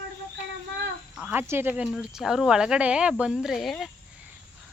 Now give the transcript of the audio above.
ಆಚೆ ಇರವೆ ನೋಡಿ, ಅವರು ಒಳಗಡೆ ಬಂದರೆ.